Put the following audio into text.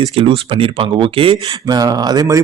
Loose பண்ணியிருப்பாங்க. Okay, அதே மாதிரி.